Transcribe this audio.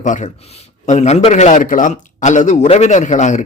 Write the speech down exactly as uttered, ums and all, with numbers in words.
இருப்பார்கள். அது நண்பர்களாக இருக்கலாம் அல்லது உறவினர்களாக.